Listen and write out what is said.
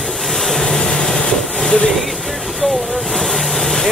To the eastern shore.